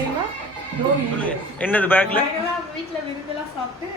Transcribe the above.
சொல்லுங்க, என்னது பேக்ல? வீட்டுல விருந்தெல்லாம் சாப்பிட்டு.